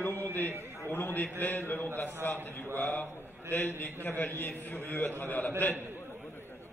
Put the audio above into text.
Au long des plaines, le long de la Sarthe et du Loir, tels des cavaliers furieux à travers la plaine.